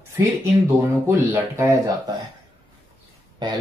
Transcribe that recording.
फिर इन दोनों को लटकाया जाता है। पहले।